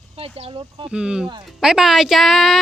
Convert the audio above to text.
ค่อยจะเอารถครอบครัว บ๊ายบายจ้า